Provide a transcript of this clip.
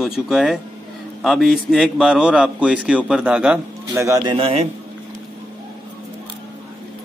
हो चुका है। अब इस एक बार और आपको इसके ऊपर धागा लगा देना है।